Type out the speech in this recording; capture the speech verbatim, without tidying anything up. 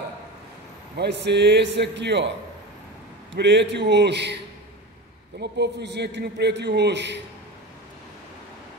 Vai ser esse aqui, ó. Preto e roxo. Então vou pôr o fiozinho aqui no preto e roxo.